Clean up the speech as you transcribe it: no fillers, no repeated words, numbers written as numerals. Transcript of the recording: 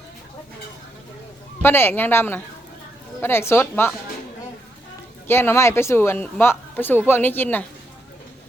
ปลาแดกยังดำนะ ปลาแดกสดบ่ แกงหน่อไม้ไปสู่อันบ่ไปสู่พวกนี้กินน่ะ